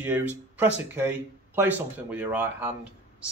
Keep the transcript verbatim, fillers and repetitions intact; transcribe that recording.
Use, press a key, play something with your right hand.